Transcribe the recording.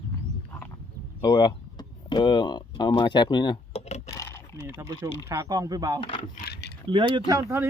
เอาเหรอ เออเอามาแชร์พรุ่งนี้นะ นี่ท่านผู้ชมขากล้องพี่เบา เหลืออยู่เท่านี้